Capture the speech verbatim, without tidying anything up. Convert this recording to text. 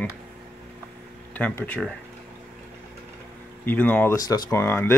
Temperature, even though all this stuff's going on.